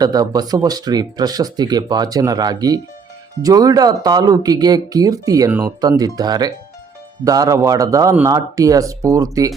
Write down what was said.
ಬಸವಶ್ರೀ ಪ್ರಶಸ್ತಿಗೆ ಭಾಜನರಾಗಿ ಜೋಯಿಡಾ ತಾಲೂಕಿಗೆ ಕೀರ್ತಿಯನ್ನು ತಂದಿದ್ದಾರೆ. ಧಾರವಾಡದ ನಾಟ್ಯ ಸ್ಫೂರ್ತಿ.